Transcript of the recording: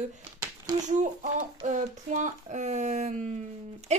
Toujours en point.